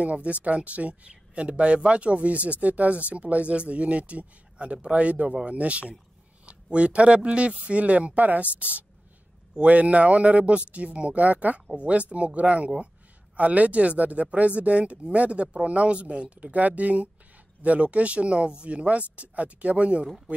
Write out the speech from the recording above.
Of this country, and by virtue of his status symbolizes the unity and the pride of our nation. We terribly feel embarrassed when Honorable Steve Mogaka of West Mugirango alleges that the president made the pronouncement regarding the location of university at Kiabonyoru.